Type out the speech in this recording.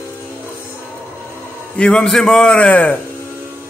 E vamos embora.